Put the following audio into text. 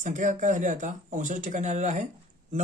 संख्या काय झाली आता? अंशाच्या ठिकाणी आलेला आहे.